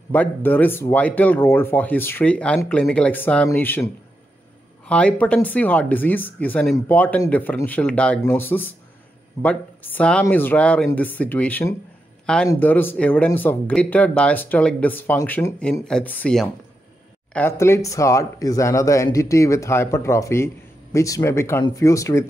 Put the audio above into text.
but there is vital role for history and clinical examination. Hypertensive heart disease is an important differential diagnosis, but SAM is rare in this situation and there is evidence of greater diastolic dysfunction in HCM. Athlete's heart is another entity with hypertrophy which may be confused with